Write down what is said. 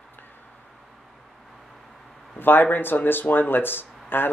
Vibrance on this one, let's add